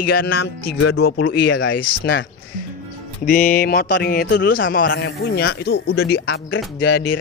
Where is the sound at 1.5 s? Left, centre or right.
Left.